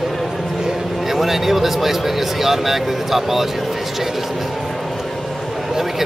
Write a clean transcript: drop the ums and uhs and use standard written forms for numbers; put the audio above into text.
And when I enable displacement, you'll see automatically the topology of the face changes a bit. Then we can